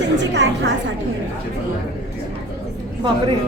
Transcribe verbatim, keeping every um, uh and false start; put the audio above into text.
त्यांची काय खास आठवण? बापरे.